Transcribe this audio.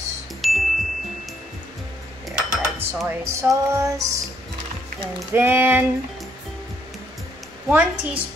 There, light soy sauce. And then 1 teaspoon.